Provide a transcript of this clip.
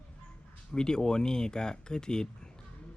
วิดีโอนี้ก็คือสิ